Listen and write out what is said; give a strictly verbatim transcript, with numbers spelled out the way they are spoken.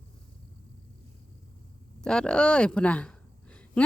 จอดเอ้ยพุ่นน่ะ